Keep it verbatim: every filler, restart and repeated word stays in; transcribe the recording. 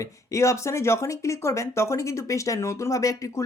এই অপশানে যখনই ক্লিক করবেন, তখনই কিন্তু পেজটা নতুনভাবে একটি খুলে।